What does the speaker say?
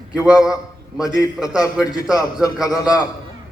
किंवा मध्ये प्रतापगड जिथं अफजल खानाला.